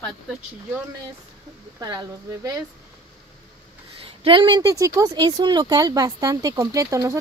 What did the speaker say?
Zapatitos chillones para los bebés. Realmente, chicos, es un local bastante completo.